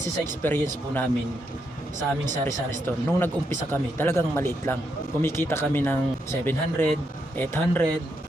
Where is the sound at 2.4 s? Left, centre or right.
Centre.